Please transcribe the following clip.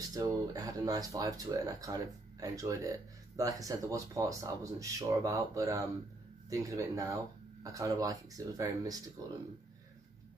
Still, it had a nice vibe to it, and I kind of enjoyed it. But like I said, there was parts that I wasn't sure about, but thinking of it now, I kind of like it because it was very mystical and.